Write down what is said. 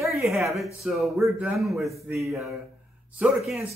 There you have it. So we're done with the soda can.